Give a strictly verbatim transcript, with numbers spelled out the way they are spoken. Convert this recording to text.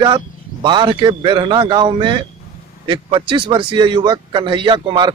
रात बाढ़ के बेरहना गांव में एक पच्चीस वर्षीय युवक कन्हैया कुमार।